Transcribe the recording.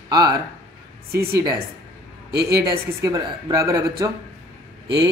R C C dash, A A dash किसके बराबर है बच्चों? ए।